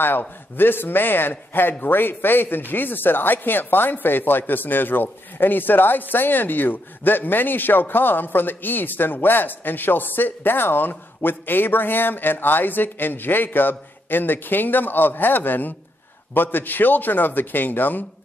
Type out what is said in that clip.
This man had great faith. And Jesus said, I can't find faith like this in Israel. And he said, I say unto you that many shall come from the east and west and shall sit down with Abraham and Isaac and Jacob in the kingdom of heaven. But the children of the kingdom